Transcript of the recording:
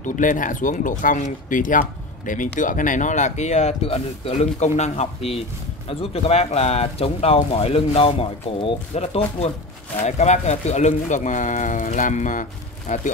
Tụt lên hạ xuống, độ cong tùy theo. Để mình tựa cái này nó là cái tựa lưng công năng học thì nó giúp cho các bác là chống đau mỏi lưng, đau mỏi cổ rất là tốt luôn. Đấy, các bác tựa lưng cũng được mà làm tựa.